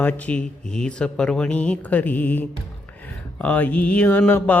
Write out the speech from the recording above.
हीच पर्वणी खरी. आई अन.